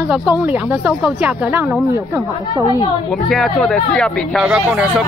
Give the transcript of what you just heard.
那个公粮的收购价格，让农民有更好的收益。我们现在做的是要比调高公粮收。